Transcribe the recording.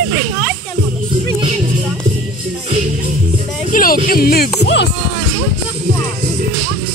Spring again, mama. Spring again, strong. You know, can move fast.